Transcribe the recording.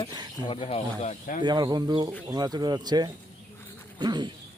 আবার দেখা হবে। এই আমার বন্ধু, ওনারা চলে যাচ্ছে।